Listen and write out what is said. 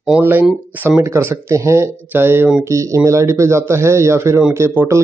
Online submit कर सकते हैं, चाहे उनकी ईमेल आईडी पे जाता है या फिर उनके पोर्टल।